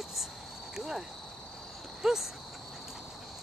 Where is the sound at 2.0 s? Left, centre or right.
Centre.